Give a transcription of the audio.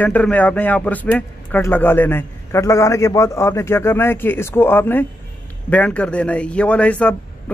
Centre में आपने यहाँ पर इसमें कट लगा लेना है। कट लगाने के बाद आपने क्या करना है कि इसको आपने बैंड कर देना है। ये वाला हिस्सा।